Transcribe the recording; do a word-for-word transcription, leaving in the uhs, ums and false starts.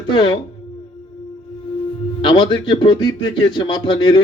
তো আমাদেরকে প্রদীপ দেখিয়েছে মাথা নেড়ে।